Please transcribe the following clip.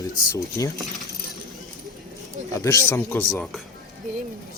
Відсутні. А де ж сам козак?